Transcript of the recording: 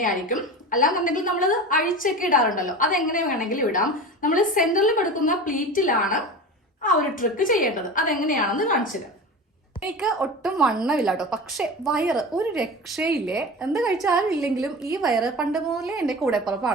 ആയിരിക്കും. അല്ലാന്നുണ്ടെങ്കിൽ നമ്മളത് അഴിച്ചൊക്കെ ഇടാറുണ്ടല്ലോ, അതെങ്ങനെ വേണമെങ്കിലും ഇടാം. നമ്മൾ സെന്ററിൽ കൊടുക്കുന്ന പ്ലീറ്റിലാണ് ആ ഒരു ട്രിക്ക് ചെയ്യേണ്ടത്. അതെങ്ങനെയാണെന്ന് കാണിച്ചു തരാം. എനിക്ക് ഒട്ടും വണ്ണമില്ല കേട്ടോ, പക്ഷെ വയറ് ഒരു രക്ഷയില്ലേ. എന്ത് കഴിച്ചാലും ഇല്ലെങ്കിലും ഈ വയറ് പണ്ട് മുതലേ എന്റെ കൂടെ പുറപ്പാണ്.